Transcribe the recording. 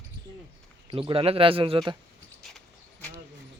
લુગડા નથી રાજન જોતા.